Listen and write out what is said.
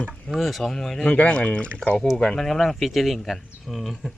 เออสองหน่วยเลย มันกำลังอันเขาคู่กัน มันกำลัง featuring กัน อืม